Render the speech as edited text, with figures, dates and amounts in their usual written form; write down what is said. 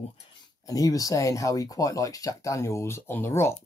And he was saying how he quite likes Jack Daniels on the rock.